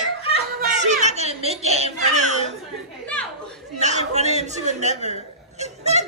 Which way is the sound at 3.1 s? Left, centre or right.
Centre.